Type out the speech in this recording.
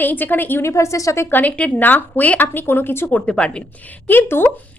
নেই যেখানে ইউনিভার্সের সাথে কানেক্টেড না হয়ে আপনি কোনো কিছু করতে পারবেন। কিন্তু